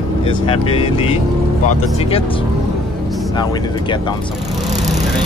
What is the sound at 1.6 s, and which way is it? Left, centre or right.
Speech, centre.